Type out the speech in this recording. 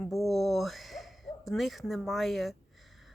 Бо в них немає.